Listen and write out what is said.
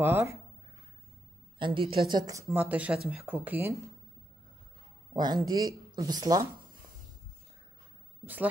عندي 3 مطيشات محكوكين، وعندي البصله، بصله.